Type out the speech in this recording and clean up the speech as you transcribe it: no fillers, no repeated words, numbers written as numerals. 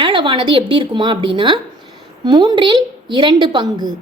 அளவானது எப்படி இருக்குமா அப்படின்னா 3ல் 2 பங்கு.